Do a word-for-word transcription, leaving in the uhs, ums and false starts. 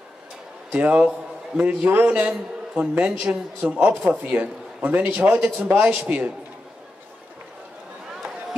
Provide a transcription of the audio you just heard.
Der auch Millionen von Menschen zum Opfer fielen. Und wenn ich heute zum Beispiel